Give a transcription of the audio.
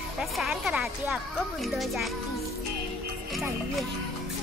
मैं सैर कराती हूँ आपको बुद्ध बाजार की। चलिए।